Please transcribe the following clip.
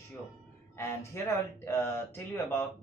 And here I will tell you about